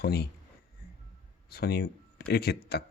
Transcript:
손이 이렇게 딱.